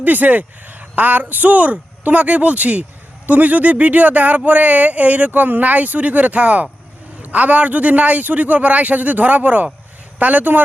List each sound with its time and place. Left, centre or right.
0.0 s speech: right